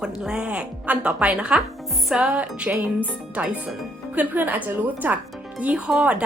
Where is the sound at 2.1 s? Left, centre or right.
Centre.